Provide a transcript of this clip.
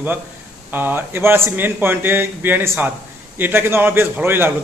আর এবার আসি মেন পয়েন্টে, বিরিয়ানির স্বাদ। এটা কিন্তু আমার বেশ ভালোই লাগলো।